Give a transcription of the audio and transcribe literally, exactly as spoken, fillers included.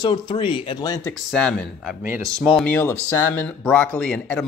Episode three, Atlantic salmon. I've made a small meal of salmon, broccoli, and edamame.